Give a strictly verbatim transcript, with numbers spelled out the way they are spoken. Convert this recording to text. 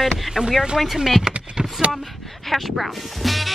And we are going to make some hash browns.